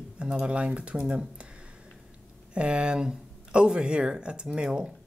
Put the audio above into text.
Another line between them. And over here at the mill,